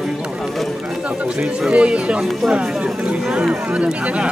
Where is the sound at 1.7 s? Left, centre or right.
Centre.